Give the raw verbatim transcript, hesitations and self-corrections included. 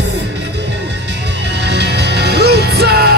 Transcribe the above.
Ruzza!